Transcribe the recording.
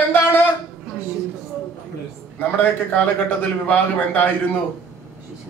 എന്താണ്? നമ്മുടെയൊക്കെ കാലഘട്ടത്തിൽ വിവാഹം എന്തായിരുന്നു?